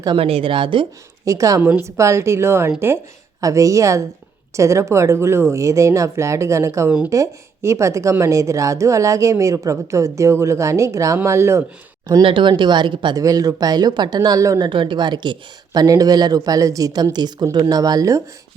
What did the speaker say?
అనేది రాదు. ఇక మున్సిపాలిటీలో అంటే ఆ 1000 చదరపు అడుగులు ఏదైనా ఫ్లాట్ గనక ఉంటే ఈ పథకం అనేది రాదు. అలాగే మీరు ప్రభుత్వ ఉద్యోగులు కానీ గ్రామాల్లో ఉన్నటువంటి వారికి 10,000 రూపాయలు, పట్టణాల్లో ఉన్నటువంటి వారికి 12,000 రూపాయలు జీతం తీసుకుంటున్న వాళ్ళు.